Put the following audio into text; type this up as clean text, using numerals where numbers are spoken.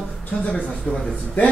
1440도가 됐을 때.